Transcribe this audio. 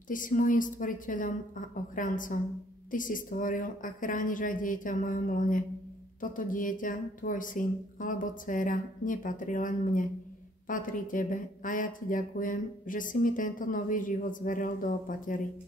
Ty si mojím stvoriteľom a ochrancom. Ty si stvoril a chrániš aj dieťa v mojom lone. Toto dieťa, tvoj syn alebo dcéra, nepatrí len mne. Patrí tebe a ja ti ďakujem, že si mi tento nový život zveril do opatery.